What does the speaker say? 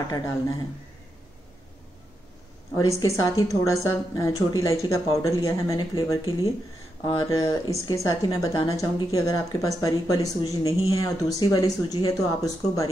आटा डालना है। और इसके साथ ही थोड़ा सा छोटी इलायची का पाउडर लिया है मैंने फ्लेवर के लिए। और इसके साथ ही मैं बताना चाहूँगी कि अगर आपके पास बारीक वाली सूजी नहीं है और दूसरी वाली सूजी है तो आप उसको बारीक।